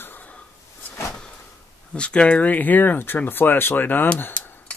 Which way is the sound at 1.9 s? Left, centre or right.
Left.